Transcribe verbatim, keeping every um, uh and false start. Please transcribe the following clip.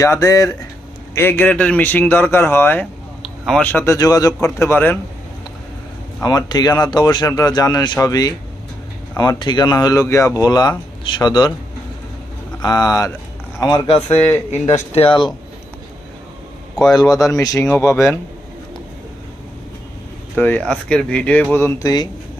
যাদের এ গ্রেডের মিশিং দরকার হয়, আমার সাথে যোগাযোগ করতে পারেন। আমার ঠিকানা তো অবশ্যই আপনারা জানেন সবই। আমার ঠিকানা হলো গিয়া ভোলা সদর। আর আমার কাছে ইন্ডাস্ট্রিয়াল কয়েল বাঁধার মেশিনও পাবেন। তো এই আজকের ভিডিও পর্যন্তই।